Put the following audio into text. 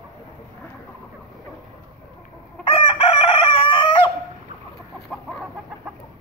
(no speech)